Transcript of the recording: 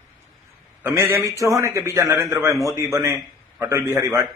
તમે જેમ ઈચ્છો હો ને કે બીજા નરેન્દ્રભાઈ મોદી બને, અટલ બિહારી વાજપેયી.